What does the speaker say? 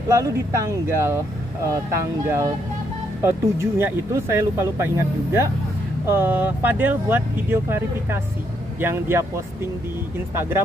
Lalu di tanggal 7-nya itu saya lupa-lupa ingat juga, Vadel buat video klarifikasi yang dia posting di Instagram.